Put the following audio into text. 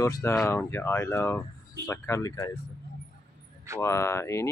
جور شده، اونجا I love سکر لیکای است و اینی.